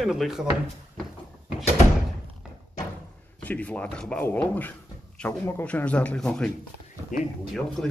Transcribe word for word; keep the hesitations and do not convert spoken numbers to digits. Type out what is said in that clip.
En het licht gaat aan. Zie die verlaten gebouwen wel anders. Zou ook makkelijk zijn als dat licht dan ging. Ja, hoe die ook.